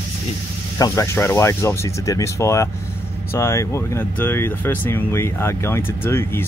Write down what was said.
It comes back straight away because obviously it's a dead misfire. So what we're going to do, the first thing we are going to do is